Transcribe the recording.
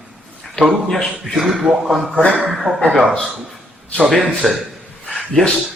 To również źródło konkretnych obowiązków. Co więcej, jest